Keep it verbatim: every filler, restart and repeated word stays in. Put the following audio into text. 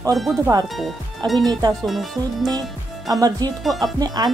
और बुधवार को अभिनेता सोनू सूद ने अमरजीत को अपने आने।